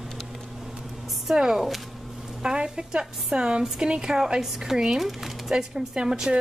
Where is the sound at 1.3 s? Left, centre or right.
Centre.